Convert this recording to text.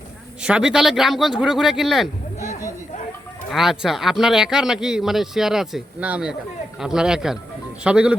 সবই তাহলে গ্রামগঞ্জ ঘুরে ঘুরে কিনলেন? আচ্ছা, আপনার একার নাকি মানে শেয়ার আছে? না, আমি একা। আপনার একার। সব এগুলো।